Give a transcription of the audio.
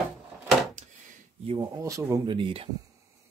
You are also going to need